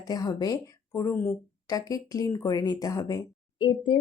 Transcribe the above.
হবে, পুরো মুখটাকে ক্লিন করে নিতে হবে। এতে।